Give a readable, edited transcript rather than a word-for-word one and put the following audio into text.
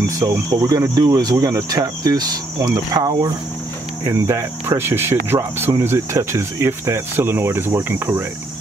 So what we're going to do is we're going to tap this on the power, and that pressure should drop soon as it touches if that solenoid is working correct.